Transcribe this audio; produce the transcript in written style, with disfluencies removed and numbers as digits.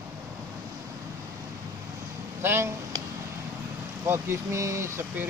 Thank for give me spirit.